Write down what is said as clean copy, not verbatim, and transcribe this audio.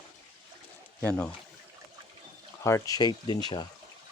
Yan o. Heart shape din siya.